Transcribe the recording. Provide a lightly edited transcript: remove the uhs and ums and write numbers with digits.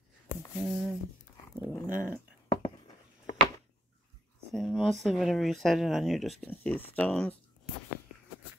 Moving that. So mostly whatever you set it on, you're just going to see the stones.